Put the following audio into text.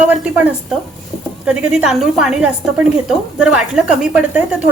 वरती पण असतं, कधी कधी तांदूळ पाणी जास्त पण घेतो. जर वाटलं कमी पडतंय तर.